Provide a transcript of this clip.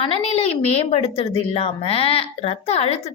மனநிலை மேம்படுத்துறது இல்லாம ரத்த அழுத்தத்தை.